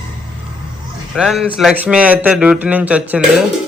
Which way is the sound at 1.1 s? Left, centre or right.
Centre.